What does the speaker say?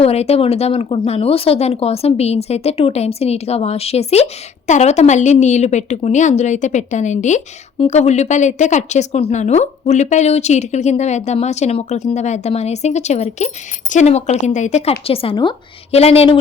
కూర అయితే వండుదాం అనుకుంటున్నాను. సో దానికోసం బీన్స్ అయితే 2 టైమ్స్ నీట్గా వాష్ చేసి తర్వాత మళ్ళీ నీళ్ళు పెట్టుకుని అందులో అయితే పెట్టానండి. ఇంకా ఉల్లిపాయలు అయితే కట్ చేసుకుంటున్నాను. ఉల్లిపాయలు చీరికల కింద వేద్దామా, చిన్న ముక్కల కింద వేద్దామా అనేసి ఇంకా చివరికి చిన్న ముక్కల కింద అయితే కట్ చేశాను. ఇలా నేను.